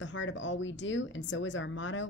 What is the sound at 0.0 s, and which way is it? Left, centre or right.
A woman's voice, left.